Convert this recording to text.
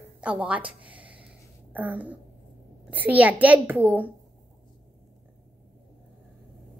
A lot. So yeah, Deadpool.